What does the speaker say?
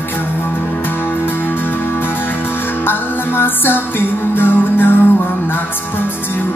Come. I let myself in, though I know I'm not supposed to.